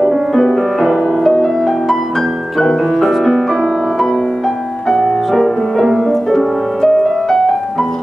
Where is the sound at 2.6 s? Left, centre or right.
Centre.